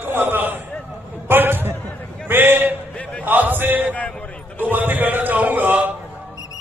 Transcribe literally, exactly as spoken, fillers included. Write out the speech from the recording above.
आता है, बट मैं आपसे दो बातें करना चाहूंगा।